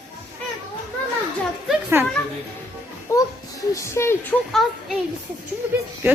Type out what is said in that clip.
Evet, ondan alacaktık. Sonra o şey çok az elbise. Çünkü biz